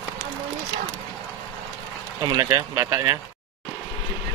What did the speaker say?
Amo na siya. Amo na siya, bata niya.